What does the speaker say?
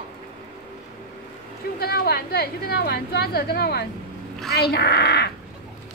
去跟他玩，对，去跟他玩，抓着跟他玩。哎呀！